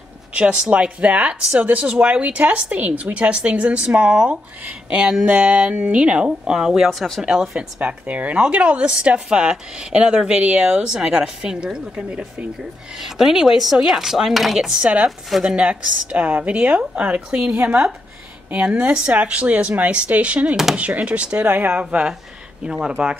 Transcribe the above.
Just like that. So this is why we test things. We test things in small, and then, you know, we also have some elephants back there. And I'll get all this stuff in other videos. And I got a finger. Look, I made a finger. But anyway, so yeah, so I'm going to get set up for the next video to clean him up. And this actually is my station. In case you're interested, I have, you know, a lot of boxes.